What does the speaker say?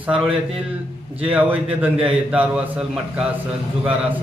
सारोळ येथील जे अवैध धंदे आहेत, दारू असेल, मटका असेल, जुगार असेल.